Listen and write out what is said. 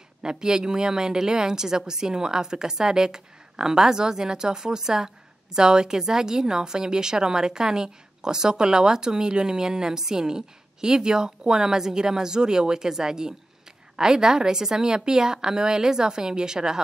Na pia Jumuiya ya Maendeleo ya Nchi za Kusini mwa Afrika SADC ambazo zinatoa fursa za wawekezaji na wafanyabiashara wa Marekani kwa soko la watu milioni 450, hivyo kuwa na mazingira mazuri ya uwekezaji. Aidha, Rais Samia pia amewaeleza wafanyabiashara hao.